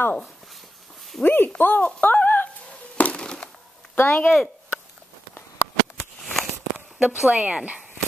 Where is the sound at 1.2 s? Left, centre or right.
Left.